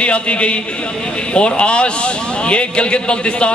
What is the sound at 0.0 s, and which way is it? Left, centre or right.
A man's voice, left.